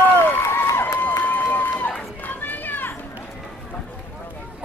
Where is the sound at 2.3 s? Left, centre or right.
Left.